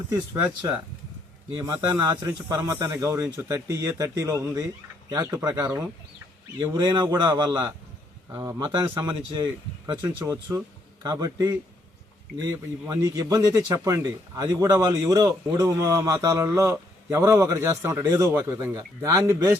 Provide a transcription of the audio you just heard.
పూర్తి స్వేచ్ఛ, నీ మతాన్ని ఆచరించి పరమతాన్ని గౌరవించు. 30A 30లో ఉంది యాక్ట్ ప్రకారం. ఎవరైనా కూడా వాళ్ళ మతానికి సంబంధించి ప్రచురించవచ్చు. కాబట్టి నీకు ఇబ్బంది అయితే చెప్పండి. అది కూడా వాళ్ళు ఎవరో మూడు మతాలలో ఎవరో ఒకరు చేస్తూ ఉంటాడు ఏదో ఒక విధంగా. దాన్ని బేస్.